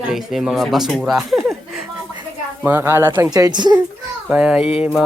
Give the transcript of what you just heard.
Place na yung mga basura. Mga kalat ng church. Mga